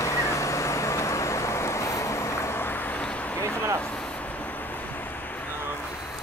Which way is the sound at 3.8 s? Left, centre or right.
Centre.